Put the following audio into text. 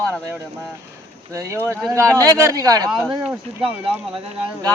एवढ्या मग व्यवस्थित गाड, लय गर्दी गाड्यात. आलं व्यवस्थित गावलं आम्हाला काय.